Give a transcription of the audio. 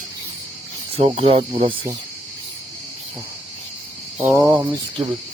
Çok rahat burası. Oh, mis gibi.